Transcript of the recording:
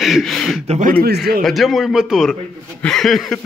Давай мы сделаем. А где мой мотор?